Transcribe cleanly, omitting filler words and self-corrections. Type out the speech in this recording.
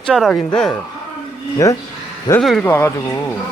자락인데, 예? 계속 이렇게 와가지고.